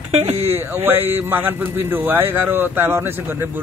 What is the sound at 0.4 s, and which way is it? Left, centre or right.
A man's voice, right.